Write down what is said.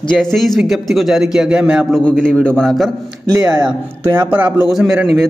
जैसे ही इस विज्ञप्ति को जारी किया गया मैं आप लोगों के लिए वीडियो बनाकर ले आया। तो यहाँ पर आप लोगों से मेरा निवेदन।